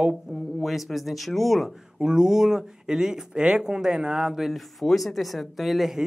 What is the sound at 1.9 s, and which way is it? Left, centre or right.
Speech, centre.